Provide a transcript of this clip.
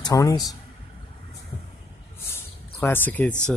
Tony's. Classic, it's